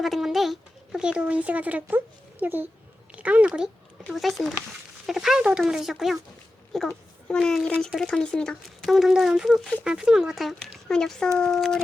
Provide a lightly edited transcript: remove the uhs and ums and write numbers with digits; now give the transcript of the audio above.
받은 건데 여기에도 인스가 들어있고 여기 까만 너구리 라고 써있습니다. 이렇게 파일도 덤으로 주셨고요. 이거는 이런 식으로 덤이 있습니다. 너무 덤도 너무 푸짐한 것 같아요. 이건 엽서를.